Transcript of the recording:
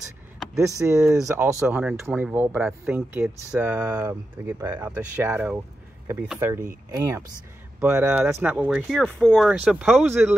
This is also 120 volt, but I think it's, to get out the shadow, could be 30 amps. But that's not what we're here for. Supposedly,